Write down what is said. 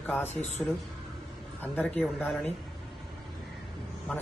ఆశీస్సులు అందరికీ ఉండాలని మన.